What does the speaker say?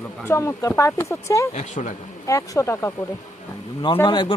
চমৎকার। Per piece হচ্ছে 100 টাকা। 100 টাকা করে। নরমাল একবার।